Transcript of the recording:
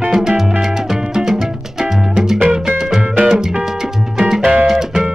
(no speech)